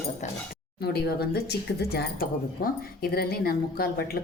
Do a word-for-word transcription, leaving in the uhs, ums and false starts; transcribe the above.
ಗೊತ್ತಾಗುತ್ತೆ. ನೋಡಿ, ಇವಾಗೊಂದು ಚಿಕ್ಕದು ಜಾರ್ ತೊಗೋಬೇಕು. ಇದರಲ್ಲಿ ನಾನು ಮುಕ್ಕಾಲು ಬಟ್ಲು.